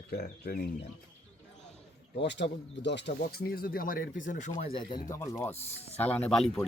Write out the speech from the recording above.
একটা ট্রেনিং নেন। 10টা বক্স নিয়ে যদি আমার এর পিছনে সময় যায় তাহলে তো আমার লস, চালানে বালি পড়ে।